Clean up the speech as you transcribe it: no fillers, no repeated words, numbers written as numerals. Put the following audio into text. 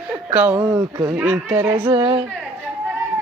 Kalkın in tereze.